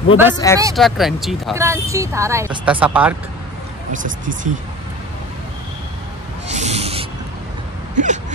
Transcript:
वो बस extra crunchy था। क्रंची था, राइट। सस्ता सा पार्क और सस्ती सी।